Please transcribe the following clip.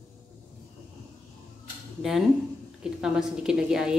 Dan kita tambah sedikit lagi air.